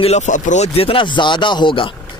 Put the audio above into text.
Angle of approach जितना ज्यादा होगा।